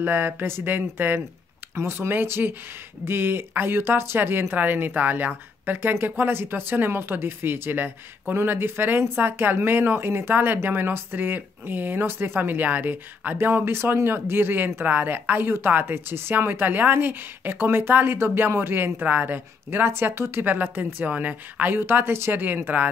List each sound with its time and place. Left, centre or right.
0.0 s speech: right
20.5 s speech: right